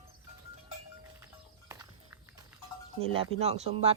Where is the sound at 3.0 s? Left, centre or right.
Centre.